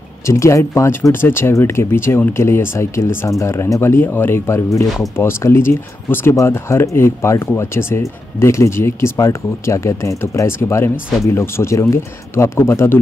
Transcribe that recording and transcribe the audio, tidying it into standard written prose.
जिनकी height 5 feet से 6 feet के बीच है उनके लिए ये साइकिल शानदार रहने वाली है। और एक बार वीडियो को पॉज कर लीजिए, उसके बाद हर एक पार्ट को अच्छे से देख लीजिए किस पार्ट को क्या कहते हैं। तो प्राइस के बारे में सभी लोग सोच रहे होंगे, तो आपको बता दूं।